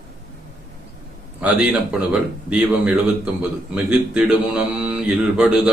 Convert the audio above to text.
ஆதீனப்பணுவல் தீபம் 79. மிகுத்திடுமுனம் இல்படுத.